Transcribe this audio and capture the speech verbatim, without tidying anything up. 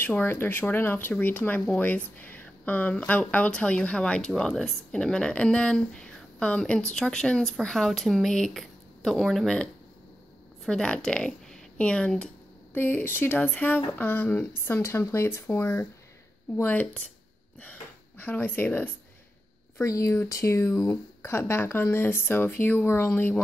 Short. They're short enough to read to my boys. Um, I, I will tell you how I do all this in a minute. And then um, instructions for how to make the ornament for that day. And they, she does have um, some templates for what, how do I say this? For you to cut back on this. So if you were only